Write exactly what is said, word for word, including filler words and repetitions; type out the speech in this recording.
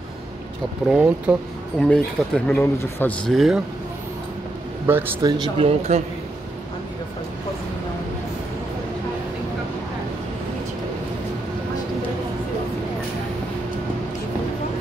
Tá pronta. O make tá terminando de fazer. Backstage, Bianca. Amiga, faz um pozinho.